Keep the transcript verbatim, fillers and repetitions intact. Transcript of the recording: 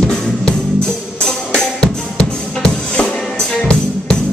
(no speech)